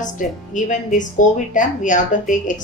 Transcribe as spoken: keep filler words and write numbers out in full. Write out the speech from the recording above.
Step. Even this COVID time, we have to take.